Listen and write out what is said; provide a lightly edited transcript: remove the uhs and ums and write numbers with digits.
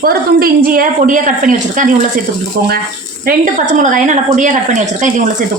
ஒரு துண்டு இஞ்சியை பொடியாக கட் பண்ணி வச்சிருக்கேன், அதையும் உள்ள சேர்த்து கொடுத்துக்கோங்க. 2 பச்சை மிளகாயை நல்லா பொடியாக கட் பண்ணி வச்சிருக்கேன், இதையும் உள்ள சேர்த்து.